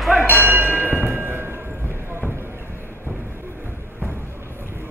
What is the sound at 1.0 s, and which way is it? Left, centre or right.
Music, right.